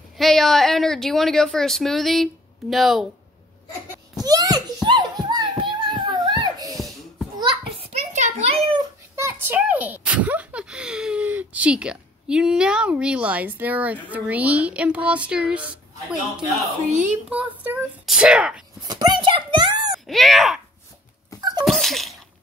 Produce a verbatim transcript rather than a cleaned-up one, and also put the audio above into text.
Hey, uh, Ennard, do you want to go for a smoothie? No. Yes! Yes! We want, we want, we want! What? Springtrap, why are you not cheering? Chica, you now realize there are three imposters? Wait, there are three imposters? Springtrap, no! Yeah!